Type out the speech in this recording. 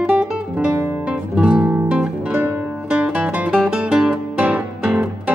(no speech)